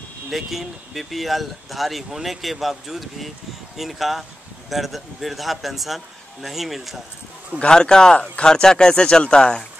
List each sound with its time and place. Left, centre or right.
0.3 s speech: centre
7.5 s speech: centre